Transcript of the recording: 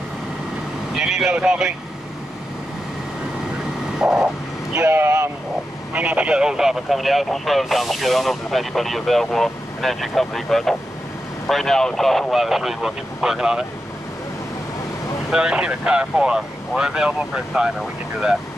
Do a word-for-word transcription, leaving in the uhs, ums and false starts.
Do you need another company? Yeah, um, we need to get hose off a company. I was further down the street. I don't know if there's anybody available, an engine company, but right now it's us and Ladder three working, working on it. Thirty to car four. We're available for assignment. We can do that.